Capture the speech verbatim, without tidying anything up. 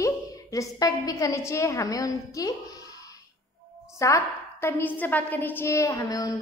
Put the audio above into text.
Respect भी करनी चाहिए, हमें उनकी साथ तमीज़ से बात करनी चाहिए, हमें उन।